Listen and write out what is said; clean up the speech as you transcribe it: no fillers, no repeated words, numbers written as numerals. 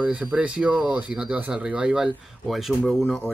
Ese precio, si no te vas al Revival o al Jumbo 1.